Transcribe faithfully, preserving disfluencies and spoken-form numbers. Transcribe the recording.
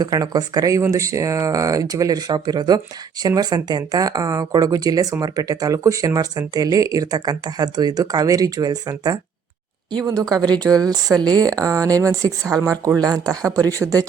ಕಾರಣಕ್ಕೋಸ್ಕರ ಈ ಒಂದು ಜ್ಯುವೆಲರಿ ಶಾಪ್ ಇರೋದು ಶನಿವಾರ ಸಂತೆ ಅಂತ, ಆ, ಕೊಡಗು ಜಿಲ್ಲೆ ಸೋಮವಾರಪೇಟೆ ತಾಲೂಕು ಶನಿವಾರ ಸಂತೆಯಲ್ಲಿ ಇರ್ತಕ್ಕಂತಹದ್ದು ಇದು ಕಾವೇರಿ ಜುವೆಲ್ಸ್ ಅಂತ. ಈ ಒಂದು ಕಾವೇರಿ ಜುವೆಲ್ಸ್ ಅಲ್ಲಿ nine one six hallmark ಉಳ್ಳಂತಹ ಪರಿಶುದ್ಧ.